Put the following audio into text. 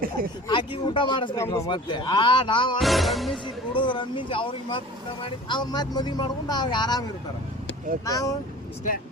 ಆಕಿಗೆ ಊಟ ಮಾಡಿಸ್ಬೇಕು ಮತ್ತೆ. ನಾವು ರಮ್ಮಿಸಿ ಕುಡಿದು ರಮ್ಮಿಸಿ ಅವ್ರಿಗೆ ಮತ್ತೆ ಊಟ ಮಾಡಿ ಅವ್ರ ಮತ್ತೆ ಮದ್ವೆ ಮಾಡ್ಕೊಂಡು ಅವ್ರಿಗೆ ಆರಾಮ್ ಇರ್ತಾರ. ನಾವು ಇಷ್ಟೇ.